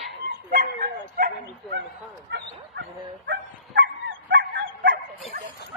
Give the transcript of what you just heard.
Sitting over there like she wanted to join the fun, you know?